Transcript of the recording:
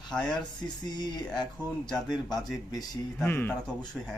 Higher CC এখন যাদের budget বেশি তারা তো অবশ্যই হায়ার।